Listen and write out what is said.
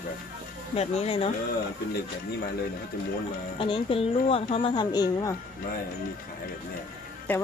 แบบนี้เลยเนาะ เออเป็นเหล็กแบบนี้มาเลยเนี่ยเขาจะม้วนมา อันนี้เป็นลวดเขามาทำเองหรือเปล่า ไม่มันมีขายแบบเนี้ย แต่